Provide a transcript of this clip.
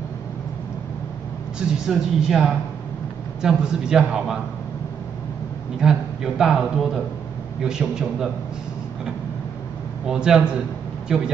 自己设计一下啊，这样不是比较好吗？你看有大耳朵的，有熊熊的，我这样子就比较。